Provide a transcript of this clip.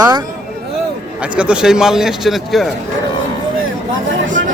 আজকে তো সেই মাল নিয়ে এসছেন আজকে।